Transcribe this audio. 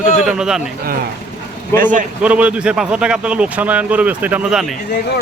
সেটা আমরা জানি। হ্যাঁ। গরু বলে 2-4-5 হাজার টাকা আপনাকে লোকসান হয় গরু বেচতে, এটা আমরা জানি।